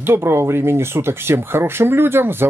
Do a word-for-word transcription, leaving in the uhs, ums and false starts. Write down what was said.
Доброго времени суток всем хорошим людям.